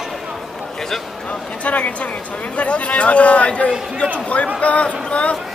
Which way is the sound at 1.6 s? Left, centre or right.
Left.